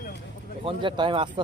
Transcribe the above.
এখন যে টাইম আস্তে।